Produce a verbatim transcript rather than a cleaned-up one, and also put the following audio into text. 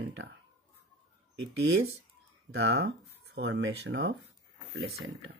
It is the formation of placenta.